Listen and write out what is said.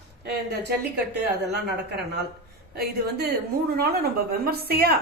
இந்த ஜல்லிக்கட்டு அதெல்லாம் நடக்கிற நாள். இது வந்து 3 நாளும் நம்ம விமர்சையா.